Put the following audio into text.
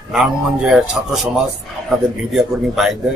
নারায়ণগঞ্জের ছাত্র সমাজ, আপনাদের মিডিয়া কর্মী ভাইদের।